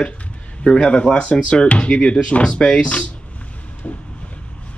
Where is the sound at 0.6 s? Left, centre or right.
Left.